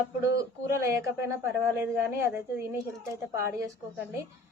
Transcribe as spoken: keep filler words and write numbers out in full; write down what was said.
అప్పుడు కూరలు వేయకపోయినా పర్వాలేదు కానీ అదైతే తిని హెల్త్ అయితే పాడు చేసుకోకండి.